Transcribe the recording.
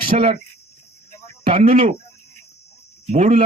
లక్షల టన్నులు, 3.